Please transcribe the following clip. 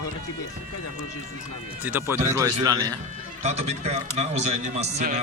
Tí to pôjdu z druhej strany, ne? Táto bitka naozaj nemá scenár.